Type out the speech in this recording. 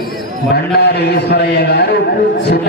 బండారు ఈశ్వరయ్య గారు.